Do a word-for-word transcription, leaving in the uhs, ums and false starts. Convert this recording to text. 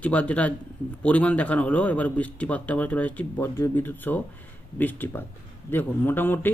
বৃষ্টিপাত যেটা পরিমাণ দেখানো হলো, এবার বৃষ্টিপাতটা আমরা চলে এসেছি বজ্র বিদ্যুৎ সহ বৃষ্টিপাত। দেখুন মোটামুটি।